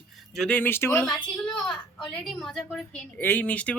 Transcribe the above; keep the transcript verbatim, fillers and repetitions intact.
যদি এই মিষ্টিগুলো মাছিগুলো অলরেডি মজা করে খেয়ে নিচ্ছে। এই মিষ্টিগুলো।